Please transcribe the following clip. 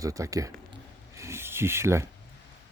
Takie ściśle.